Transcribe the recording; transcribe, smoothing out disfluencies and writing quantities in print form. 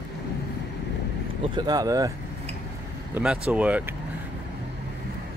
Look at that there, the metalwork.